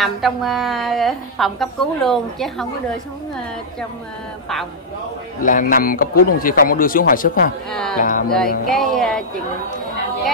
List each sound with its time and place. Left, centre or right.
0.0 s a woman's voice: centre
5.4 s speech: left
7.7 s a woman's voice: centre
8.0 s speech: left
8.6 s a woman's voice: centre